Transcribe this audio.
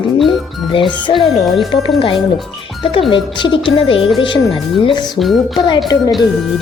നല്ല രസമുള്ള ലോലിപോപ്പും കാര്യങ്ങളും ഇതൊക്കെ വെച്ചിരിക്കുന്നത് ഏകദേശം നല്ല സൂപ്പറായിട്ടുള്ളൊരു.